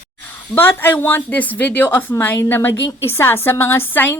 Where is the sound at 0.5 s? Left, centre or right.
Left.